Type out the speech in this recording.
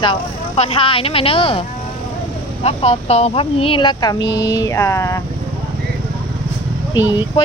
เจ้า ขอถ่ายนะแม่เน่อ ผักขาวตอง ผักฮี้ แล้วก็มีปี๋กล้วย